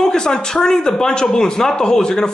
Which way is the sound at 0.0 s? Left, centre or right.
Centre.